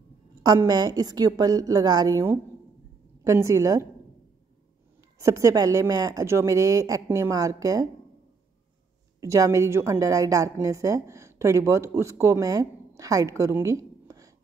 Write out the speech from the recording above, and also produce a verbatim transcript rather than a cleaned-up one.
अब मैं इसके ऊपर लगा रही हूँ कंसीलर। सबसे पहले मैं जो मेरे एक्ने मार्क है या मेरी जो अंडर आई डार्कनेस है थोड़ी बहुत, उसको मैं हाइड करूँगी।